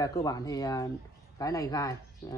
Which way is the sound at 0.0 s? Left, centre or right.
Centre.